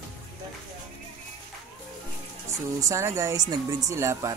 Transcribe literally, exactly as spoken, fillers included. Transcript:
So sana guys, nag-breed sila para